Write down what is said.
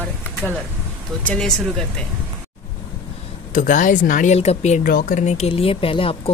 Colour. तो चलिए शुरू करते हैं। तो गाइस, नारियल का पेड़ ड्रॉ करने के लिए पहले आपको